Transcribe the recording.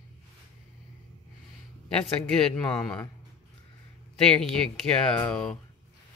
That's a good mama. There you go.